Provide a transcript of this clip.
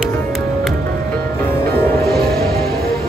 (no speech)